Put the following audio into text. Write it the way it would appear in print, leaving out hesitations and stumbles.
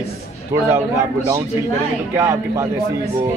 थोड़ा सा अपने आप को डाउन फील करेंगे, तो क्या आपके पास ऐसी वो?